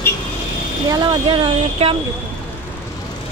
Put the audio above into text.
Behelagaja tram depot.